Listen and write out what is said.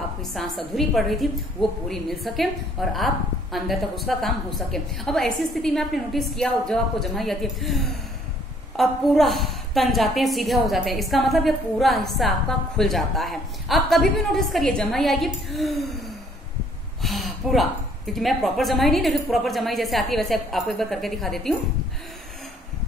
आपकी सांस अधूरी पड़ रही थी वो पूरी मिल सके और आप अंदर तक उसका काम हो सके। अब ऐसी स्थिति में आपने नोटिस किया हो, जब आपको जमाई आती है आप पूरा तन जाते हैं, सीधे हो जाते हैं, इसका मतलब यह पूरा हिस्सा आपका खुल जाता है। आप कभी भी नोटिस करिए जमाई आएगी पूरा, क्योंकि मैं प्रॉपर जमाई नहीं, लेकिन प्रॉपर जमाई जैसे आती है वैसे आपको एक बार करके दिखा देती हूँ।